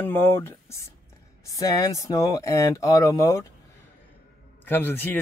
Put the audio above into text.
Mode, sand, snow, and auto mode. Comes with heated